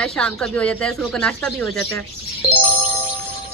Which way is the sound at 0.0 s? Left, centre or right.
Centre.